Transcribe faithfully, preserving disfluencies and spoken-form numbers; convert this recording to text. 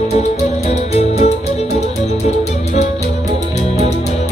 (no speech)